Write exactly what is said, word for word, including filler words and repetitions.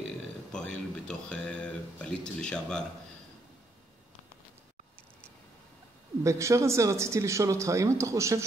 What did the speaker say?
פועל בתוך פליט לשעבר. בהקשר הזה רציתי לשאול אותך, האם אתה חושב